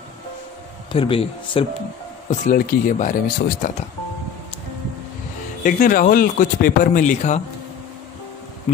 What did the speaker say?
फिर भी सिर्फ उस लड़की के बारे में सोचता था। एक दिन राहुल कुछ पेपर में लिखा।